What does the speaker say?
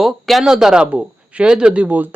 কেন দাঁড়াবো? সে যদি বলতো।